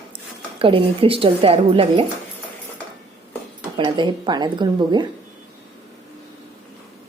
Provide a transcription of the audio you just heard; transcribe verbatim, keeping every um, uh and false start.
कडेने क्रिस्टल तयार होऊ लागले. आपण आता हे पाण्यात घालून बघूया.